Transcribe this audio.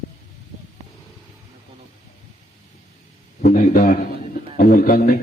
पुन्हा एकदा अमोल कांगणे.